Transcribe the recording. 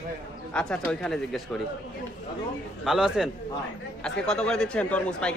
আচ্ছা আচ্ছা, ওইখানে জিজ্ঞেস করি। ভালো আছেন? আজকে কত করে দিচ্ছেন তরমুজ পাইকারি?